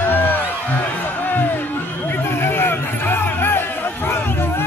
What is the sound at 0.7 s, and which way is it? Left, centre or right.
Music, left.